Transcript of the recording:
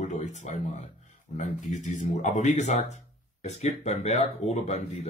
Holt euch zweimal. Und dann diese Motor. Aber wie gesagt, es gibt beim Werk oder beim Dealer.